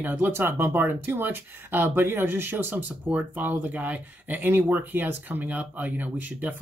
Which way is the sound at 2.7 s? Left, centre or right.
Right.